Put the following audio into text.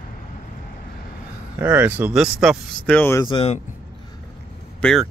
All right, so this stuff still isn't bare.